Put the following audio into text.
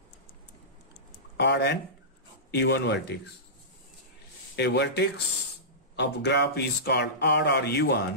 Odd and even vertex. A vertex of graph is called odd or even.